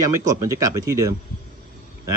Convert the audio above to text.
ยังไม่กดมันจะกลับไปที่เดิม